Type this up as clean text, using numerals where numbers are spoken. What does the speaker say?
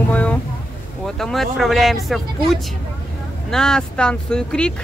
Думаю. Вот, а мы отправляемся в путь на станцию Крик.